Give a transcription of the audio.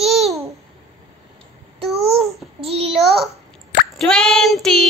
20 20.